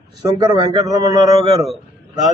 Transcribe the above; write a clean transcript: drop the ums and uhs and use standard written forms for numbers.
శంకర వెంకటరమణారావు గారు.